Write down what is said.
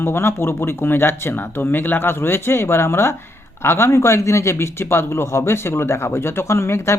সম্ভাবনা পুরোপুরি কমে যাচ্ছে না। তো মেঘলা আকাশ রয়েছে। এবার আমরা আগামী কয়েকদিনে যে বৃষ্টিপাতগুলো হবে সেগুলো দেখাবো। যতক্ষণ মেঘ থাকবে।